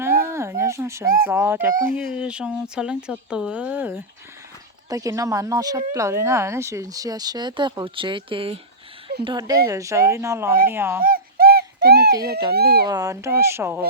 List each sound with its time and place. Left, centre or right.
0.3 s a sound: centre
1.2 s speech: centre
1.7 s speech: right
2.1 s speech: centre
11.0 s a sound: right
12.2 s speech: right
12.9 s speech: centre